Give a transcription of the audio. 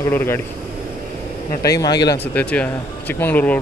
ಗಾಡಿ ಇನ್ನೂ ಟೈಮ್ ಆಗಿಲ್ಲ ಅನಿಸುತ್ತೆ ಚಿಕ್ಕಮಗಳೂರು.